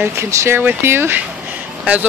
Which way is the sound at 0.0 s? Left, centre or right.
Right.